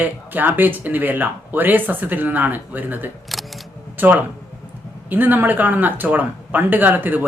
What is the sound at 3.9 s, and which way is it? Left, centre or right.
Speech, right.